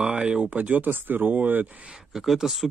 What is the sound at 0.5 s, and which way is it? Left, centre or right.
Speech, right.